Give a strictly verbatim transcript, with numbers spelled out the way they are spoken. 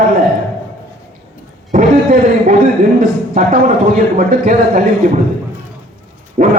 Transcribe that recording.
பொது தேர்தலின் போது ரெண்டு சட்டமன்ற தொகுதிகளுக்கு மட்டும் தேர்தல் தள்ளி வைக்கப்படுது. ஒன்று.